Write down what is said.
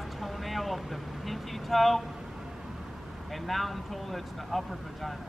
Toenail of the pinky toe, and now I'm told it's the upper vagina.